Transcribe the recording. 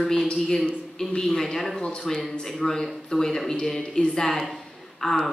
For me and Tegan, in being identical twins and growing up the way that we did, is that